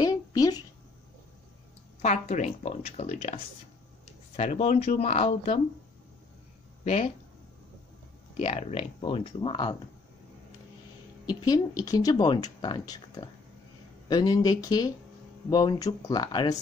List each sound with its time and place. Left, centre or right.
0.0 s a sound: centre
2.0 s speech: left
4.4 s speech: left
6.8 s speech: left
8.4 s speech: left
11.2 s speech: centre